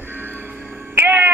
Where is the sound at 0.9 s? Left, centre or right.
Right.